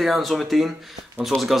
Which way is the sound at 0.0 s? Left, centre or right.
Centre.